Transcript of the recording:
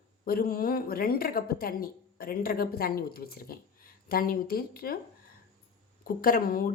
ஒரு 2.5 கப்பு தண்ணி, 2.5 கப்பு தண்ணி ஊற்றி வச்சுருக்கேன். தண்ணி ஊற்றிட்டு குக்கரை மூடி.